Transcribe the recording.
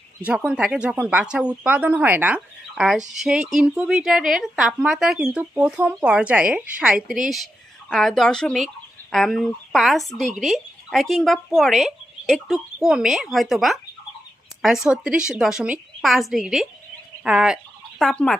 যখন থাকে, যখন বাচ্চা উৎপাদন হয় না, আর সেই ইনকিউবেটরের তাপমাত্রা কিন্তু প্রথম পর্যায়ে 37.5 ডিগ্রি কিংবা পরে একটু কমে হয়তোবা 36.5 ডিগ্রি তাপমাত্রা।